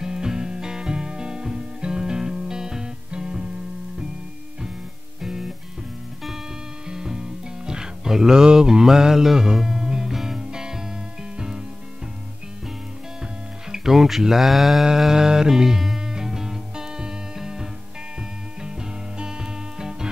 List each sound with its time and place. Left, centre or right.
0.0 s music: centre
5.2 s music: centre
6.9 s music: centre
13.7 s speech: centre
15.0 s music: centre